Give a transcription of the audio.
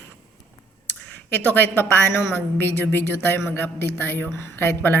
Ito kahit papaano mag-video-video tayo, mag-update tayo. Kahit wala.